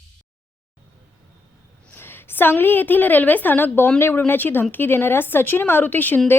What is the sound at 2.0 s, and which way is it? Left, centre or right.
A woman's voice, left.